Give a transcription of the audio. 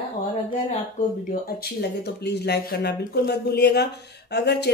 और अगर आपको वीडियो अच्छी लगे तो प्लीज़ लाइक करना बिल्कुल मत भूलिएगा। अगर